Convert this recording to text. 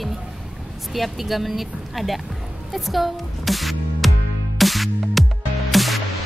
Setiap 3 menit ada. Let's go.